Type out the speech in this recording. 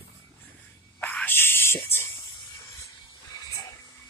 Ah, shit.